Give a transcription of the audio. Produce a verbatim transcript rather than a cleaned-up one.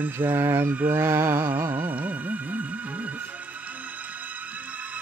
And brown.